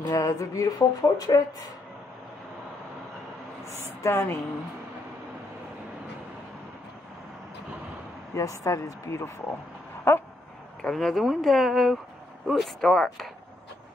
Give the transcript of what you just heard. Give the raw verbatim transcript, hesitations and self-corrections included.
Another beautiful portrait. Stunning. Yes, that is beautiful. Oh, got another window. Ooh, it's dark.